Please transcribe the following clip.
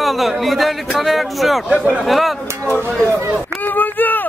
Aldı. Liderlik sana yakışıyor. Helal. Kırmızı.